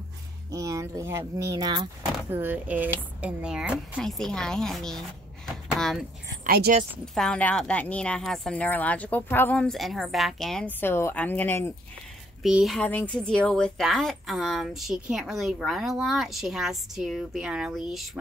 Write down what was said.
And we have Nina, who is in there. I say hi, honey. I just found out that Nina has some neurological problems in her back end, so I'm going to be having to deal with that. She can't really run a lot. She has to be on a leash.